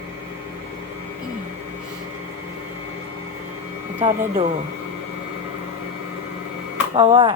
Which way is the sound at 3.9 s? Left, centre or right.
Centre.